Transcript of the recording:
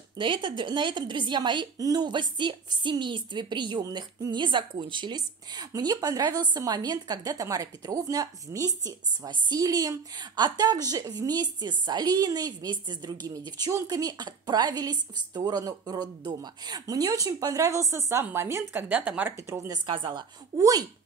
На этом, друзья мои, новости в семействе приемных не закончились. Мне понравился момент, когда Тамара Петровна вместе с Василием, а также вместе с Алиной, вместе с другими девчонками отправились в сторону роддома. Мне очень понравился сам момент, когда Тамара Петровна сказала: «Ой,